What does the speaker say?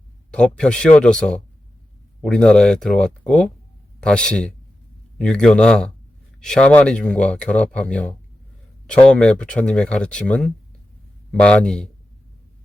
덮여 씌워져서 우리나라에 들어왔고 다시 유교나 샤머니즘과 결합하며 처음에 부처님의 가르침은 마니,